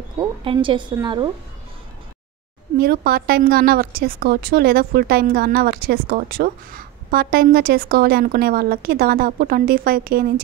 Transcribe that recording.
Earn చేస్తున్నారు. మీరు part టైమ్గా అన్నా వర్క్ చేసుకోవచ్చు, లేదా ఫుల్ టైమ్గా అన్నా వర్క్ చేసుకోవచ్చు. పార్ట్ టైమ్గా చేసుకోవాలి అనుకునే వాళ్ళకి దాదాపు 25K నుంచి.